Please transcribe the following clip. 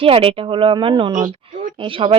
আর এটা হলো আমার ননদ। সবাই।